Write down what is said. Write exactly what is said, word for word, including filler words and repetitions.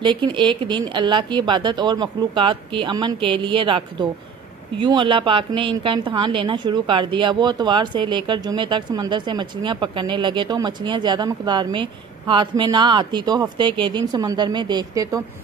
लेकिन एक दिन अल्लाह की इबादत और मखलूक़ात की अमन के लिए रख दो। यूँ अल्लाह पाक ने इनका इम्तिहान लेना शुरू कर दिया। वो अतवार से लेकर जुमे तक समंदर से मछलियाँ पकड़ने लगे तो मछलियाँ ज़्यादा मकदार में हाथ में ना आती, तो हफ्ते के दिन समंदर में देखते तो।